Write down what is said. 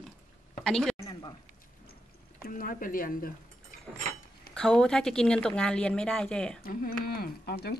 อันนี้คือนั่นบอก น้ำน้อยไปเรียนเด้อ เขาถ้าจะกินเงินตกงานเรียนไม่ได้เจ๊ อือหือเอาจัง